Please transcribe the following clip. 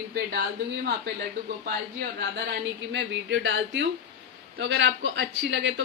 पे डाल दूंगी। वहाँ पे लड्डू गोपाल जी और राधा रानी की मैं वीडियो डालती हूँ, तो अगर आपको अच्छी लगे तो।